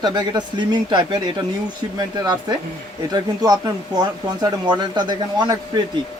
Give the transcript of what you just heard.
একটা ব্যাগ, এটা স্লিমিং টাইপের, এটা নিউ শিপমেন্টের আসছে। এটা কিন্তু আপনার ফ্রন্ট সাইডের মডেলটা দেখেন অনেক প্রিটি।